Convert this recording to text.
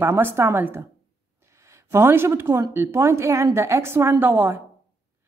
ما استعملتها. فهون شو بتكون؟ ال point A عندها X وعندها Y.